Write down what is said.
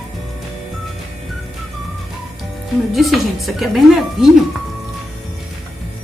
Como eu disse, gente, isso aqui é bem levinho.